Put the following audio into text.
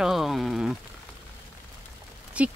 롱.